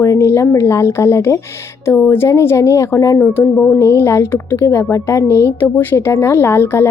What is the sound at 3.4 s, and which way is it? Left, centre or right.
A woman's voice, left.